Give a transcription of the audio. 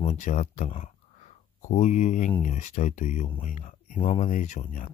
持ちはあったが、こういう演技をしたいという思いが今まで以上にあっ。